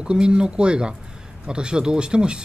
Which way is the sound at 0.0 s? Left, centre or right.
Centre.